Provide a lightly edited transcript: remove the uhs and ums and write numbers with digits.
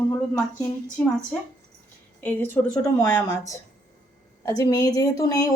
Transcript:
হলুদ মাখিয়ে নিচ্ছি মাছে। এই যে ছোট ছোট ময়া মাছ। আজ মেয়ে যেহেতু নেই।